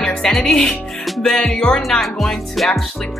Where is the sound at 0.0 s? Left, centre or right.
Centre.